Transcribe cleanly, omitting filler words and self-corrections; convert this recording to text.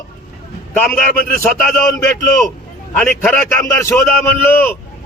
कामगार मंत्री स्वतः जाऊन भेटलो आणि खरा कामगार शोधा म्हणलो.